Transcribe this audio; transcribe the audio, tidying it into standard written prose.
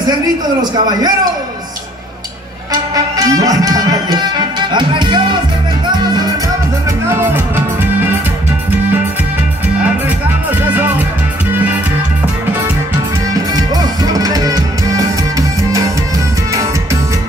El grito de los caballeros. No hay caballeros. Arrancamos, arrancamos, arrancamos, arrancamos. Arrancamos eso. ¡Ujule!